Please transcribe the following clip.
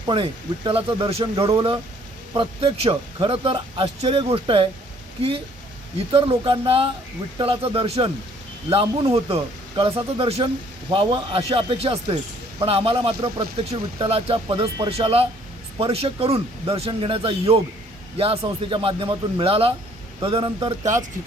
पणे विठ्ठलाचं दर्शन घडवलं प्रत्यक्ष. खरं तर आश्चर्य गोष्ट आहे की इतर लोकांना विठ्ठलाचं दर्शन लांबून होतं, कळसाचं दर्शन व्हावं अशी अपेक्षा असते, पण आम्हाला मात्र प्रत्यक्ष विठ्ठलाच्या पदस्पर्शाला स्पर्श करून दर्शन घेण्याचा योग या संस्थेच्या माध्यमातून मिळाला. तदनंतर त्याच ठिकाणी.